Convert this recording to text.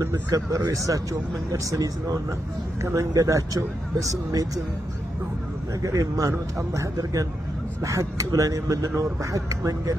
የምንከበረው የእሳቸውን መንገድ ስንይዝ ነውና ከመንገዳቸው በስሜትም በሁሉም ነገር የማንወጣ አላህ አድርገን፣ በሐቅ ብለን የምንኖር፣ በሐቅ መንገድ።